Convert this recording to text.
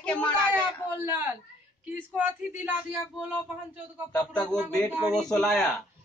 के मारा गया। बोलल कि इसको अथी दिला दिया, बोलो बहन चोद को। तब तक वो बेड पर वो सुलाया।